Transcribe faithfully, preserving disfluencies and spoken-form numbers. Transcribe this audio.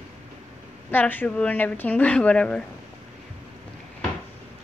That actually ruined everything, but whatever.